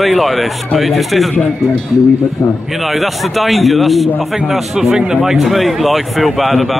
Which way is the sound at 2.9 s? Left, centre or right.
Centre.